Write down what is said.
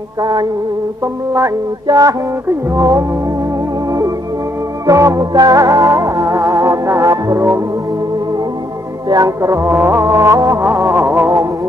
កាញ់សម្លាញ់ចាស់ខ្ញុំចំការតាព្រំទាំងក្រហម។